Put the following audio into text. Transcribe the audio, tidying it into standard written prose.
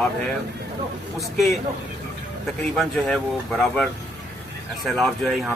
है उसके तकरीबन जो है वो बराबर सैलाब जो है यहाँ।